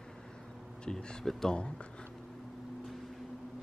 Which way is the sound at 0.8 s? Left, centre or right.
Left.